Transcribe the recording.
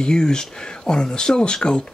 Used on an oscilloscope.